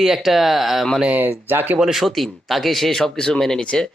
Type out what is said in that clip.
একটা মানে যাকে বলে সতীন, তাকে সে সবকিছু মেনে নিচ্ছে।